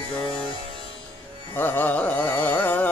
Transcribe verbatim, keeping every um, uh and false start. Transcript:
Ah.